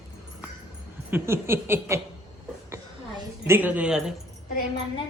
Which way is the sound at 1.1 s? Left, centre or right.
Centre.